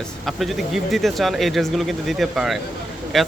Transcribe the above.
আপনি যদি গিফট দিতে চান এই ড্রেসগুলো কিন্তু দিতে পারেন।